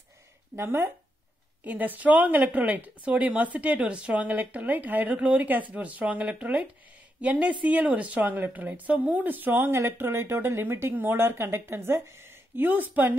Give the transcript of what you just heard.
நம்ம இந்த strong electrolyte, sodium acetate ஒரு strong electrolyte, hydrochloric acid ஒரு strong electrolyte, NaCl ஒரு strong electrolyte. So மூணு ஸ்ட்ராங் எலக்ட்ரோலைட்டோட லிமிட்டிங் மோலார் கண்டக்டன்ஸை யூஸ் பண்ணி.